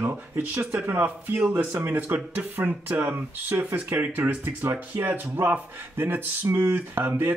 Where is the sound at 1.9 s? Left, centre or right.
Right.